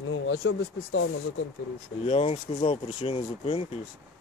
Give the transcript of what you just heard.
Ну, а що безпідставно закон порушує? Я вам сказав причину зупинки і все.